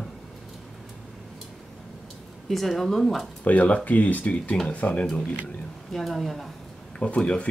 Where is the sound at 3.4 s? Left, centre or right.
Left.